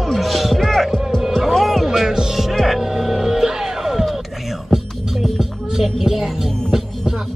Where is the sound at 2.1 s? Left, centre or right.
Centre.